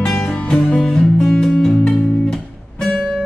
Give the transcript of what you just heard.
(no speech)